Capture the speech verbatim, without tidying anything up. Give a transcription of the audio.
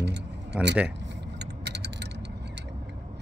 안 돼.